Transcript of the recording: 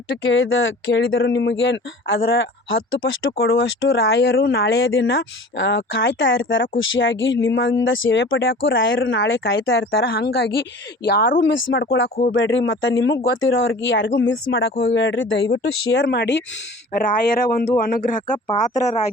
ಕೇಳಿದರು ನಿಮಗೆ ಅದರ 10 ಪಟ್ಟು ಕೊಡುವಷ್ಟು ರಾಯರು ನಾಳೆಯ ದಿನ ಕಾಯ್ತಾ ಇರ್ತಾರೆ. ಖುಷಿಯಾಗಿ ನಿಮ್ಮಿಂದ ಸೇವೆ ಪಡೆಯೋಕ್ಕೂ ರಾಯರು ನಾಳೆ ಕಾಯ್ತಾ ಇರ್ತಾರೆ. ಹಾಗಾಗಿ ಯಾರೂ ಮಿಸ್ ಮಾಡ್ಕೊಳಕ್ಕೆ ಹೋಗಬೇಡ್ರಿ. ಮತ್ತು ನಿಮಗೆ ಗೊತ್ತಿರೋರ್ಗೆ ಯಾರಿಗೂ ಮಿಸ್ ಮಾಡಕ್ಕೆ ಹೋಗಬೇಡ್ರಿ. ದಯವಿಟ್ಟು ಶೇರ್ ಮಾಡಿ, ರಾಯರ ಒಂದು ಅನುಗ್ರಹಕ್ಕೆ ಪಾತ್ರರಾಗಿ.